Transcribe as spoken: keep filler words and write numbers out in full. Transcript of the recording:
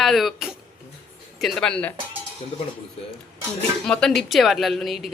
కాదు, చింతపండు. చింతపండు పులుసు. మొత్తం డిప్ చేయవాలి నీట్గా.